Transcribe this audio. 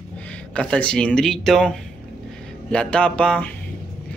Acá está el cilindrito, la tapa.